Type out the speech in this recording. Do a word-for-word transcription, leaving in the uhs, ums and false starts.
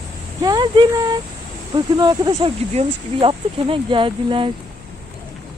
Geldiler. Bakın arkadaşlar, gidiyormuş gibi yaptık, hemen geldiler.